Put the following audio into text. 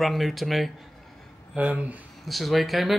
Brand new to me. This is where he came in.